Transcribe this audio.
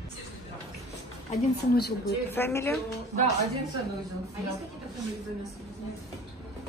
Один санузел будет. Family? Да, один санузел. А есть какие-то family?